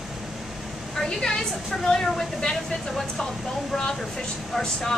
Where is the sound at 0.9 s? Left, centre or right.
Centre.